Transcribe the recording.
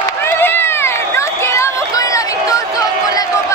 Muy bien, nos quedamos con el amistoso, con la Copa.